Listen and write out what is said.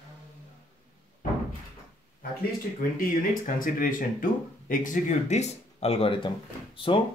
At least 20 units consideration to execute this algorithm. So